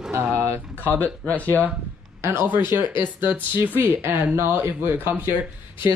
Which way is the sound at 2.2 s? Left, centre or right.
Right.